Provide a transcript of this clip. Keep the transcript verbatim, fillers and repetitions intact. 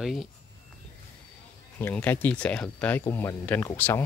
Những cái chia sẻ thực tế của mình trên cuộc sống.